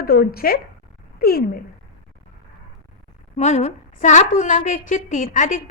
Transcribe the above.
2/3 मिळेल. म्हणून 6.1/3 अधिक.